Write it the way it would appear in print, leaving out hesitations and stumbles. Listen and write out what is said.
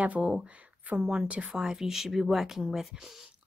Level from 1 to 5 you should be working with.